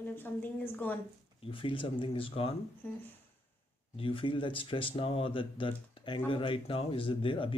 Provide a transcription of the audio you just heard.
Something is gone. You feel something is gone? Do you feel that stress now or that anger right now? Is it there? अभी?